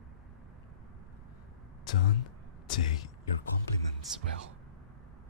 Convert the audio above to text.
Don't take your compliments well.